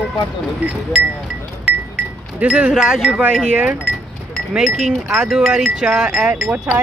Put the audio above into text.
This is Raju Bhai here making Aduwari cha at what time?